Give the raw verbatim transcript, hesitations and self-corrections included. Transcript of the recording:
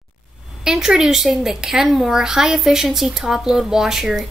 Introducing the Kenmore High Efficiency Top Load Washer.